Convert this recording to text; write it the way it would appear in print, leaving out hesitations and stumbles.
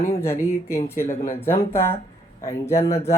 झाली त्यांचे लग्न जमतात आणि ज्यांना.